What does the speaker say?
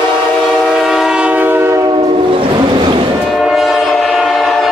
(no speech)